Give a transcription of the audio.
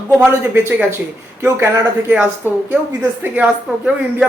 ভালো যে বেঁচে গেছে। কেউ কানাডা থেকে আসতো, কেউ বিদেশ থেকে আসতো, কেউ ইন্ডিয়া।